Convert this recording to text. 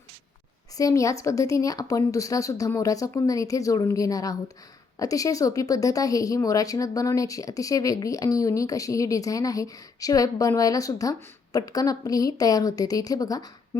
Same याच पद्धतीने आपण दुसरासुद्धा मोराचा कुंदन इथे जोडून घेणार आहोत. अतिशय सोपी पद्धत आहे ही मोराची नथ बनवण्याची. अतिशय वेगळी आणि युनिक अशी ही डिझाईन आहे. शिवाय बनवायलासुद्धा पटकन आपली ही तयार होते. तर इथे बघा.